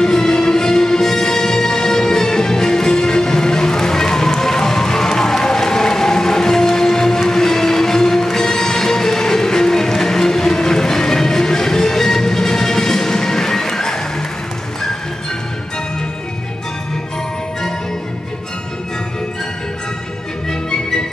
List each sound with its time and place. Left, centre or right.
0.0 s music: centre